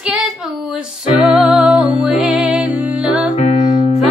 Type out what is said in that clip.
But we're so in love.